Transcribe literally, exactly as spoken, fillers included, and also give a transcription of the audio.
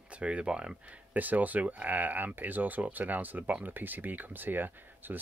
through the bottom. This also uh, amp is also upside down, so the bottom of the P C B comes here, so the